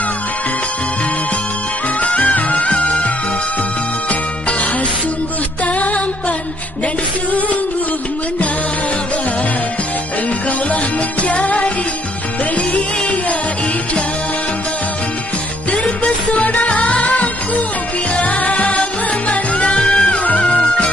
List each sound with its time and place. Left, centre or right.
2.0 s music: left
4.1 s music: left
5.7 s music: left
10.7 s music: left
15.7 s music: left
19.7 s music: left